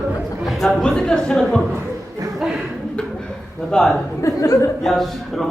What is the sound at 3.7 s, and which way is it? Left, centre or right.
Speech, centre.